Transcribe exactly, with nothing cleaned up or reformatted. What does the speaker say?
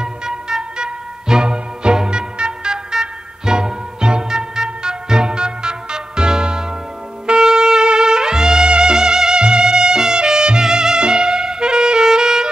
(no speech)